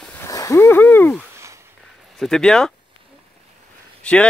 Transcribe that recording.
Wouhou! C'était bien? J'irai.